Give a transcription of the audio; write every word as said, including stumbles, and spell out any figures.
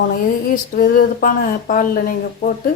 East வெது வெதுப்பான பாலில் நீங்கள் போட்டு.